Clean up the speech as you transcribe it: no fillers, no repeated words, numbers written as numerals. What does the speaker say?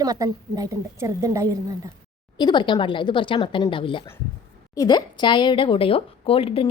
മത്തൻ ഉണ്ടായിട്ടുണ്ട്, ചെറുതുണ്ടായി വരുന്നുണ്ട്. ഇത് പറിക്കാൻ പാടില്ല, ഇത് പറിച്ചാൽ മത്തൻ ഉണ്ടാവില്ല. ഇത് ചായയുടെ കൂടെയോ കോൾഡ് ഡ്രിങ്ക്.